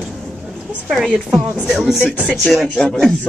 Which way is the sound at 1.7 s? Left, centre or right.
Centre.